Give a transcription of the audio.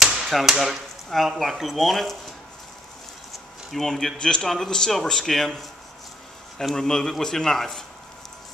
Kind of got it out like we want it. You want to get just under the Silverskin and remove it with your knife.